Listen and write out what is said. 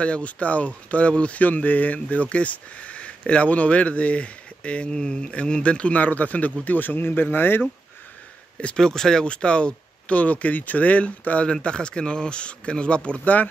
Haya gustado toda la evolución de lo que es el abono verde dentro de una rotación de cultivos en un invernadero. Espero que os haya gustado todo lo que he dicho de él, todas las ventajas que nos va a aportar.